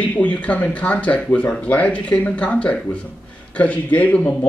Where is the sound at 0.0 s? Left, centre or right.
Centre.